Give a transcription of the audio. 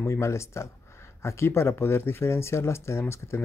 Muy mal estado. Aquí, para poder diferenciarlas, tenemos que tener